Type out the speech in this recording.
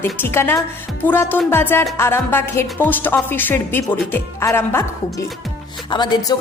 ঠিকানা পুরাতন বাজার, আরামবাগ হেড পোস্ট অফিসের বিপরীতে, আরামবাগ, হুগলি। আমাদের।